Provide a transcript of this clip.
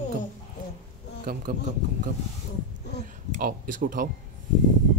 Come come come come come come, आओ इसको उठाओ।